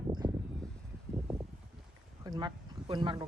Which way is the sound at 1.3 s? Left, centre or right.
Centre.